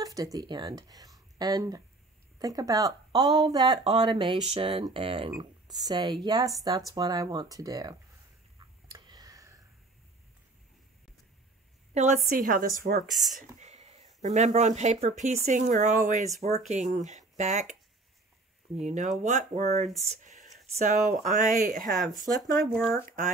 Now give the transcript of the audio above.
At the end, and think about all that automation and say, yes, that's what I want to do. Now let's see how this works. Remember, on paper piecing, we're always working back, you know what words. So I have flipped my work.